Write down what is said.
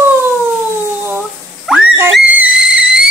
You guys.